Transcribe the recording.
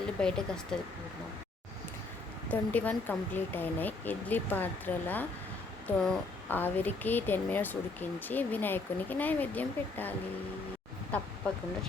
బయటకు వస్తుంది పూర్ణం. 21 కంప్లీట్ అయినాయి. ఇడ్లీ పాత్రలతో ఆవిరికి 10 మినిట్స్ ఉడికించి వినాయకునికి నైవేద్యం పెట్టాలి. తప్పకుండా.